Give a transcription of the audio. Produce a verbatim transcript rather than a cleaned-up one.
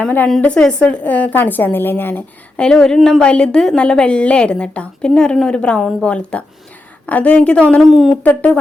രണ്ട് സൈസ് കാണിച്ചു തന്നില്ലേ ഞാൻ. അതിൽ ഒരെണ്ണം വലുത് നല്ല വെള്ളയായിരുന്നു കേട്ടോ. പിന്നെ ഒരെണ്ണം ഒരു ബ്രൗൺ പോലത്തെ. അത് എനിക്ക് തോന്നണം മൂത്തിട്ട്.